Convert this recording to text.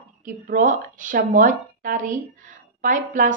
ki proh, shamoit, tari, pipe.